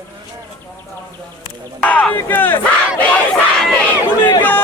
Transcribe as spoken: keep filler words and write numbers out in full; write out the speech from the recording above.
তুমি কে?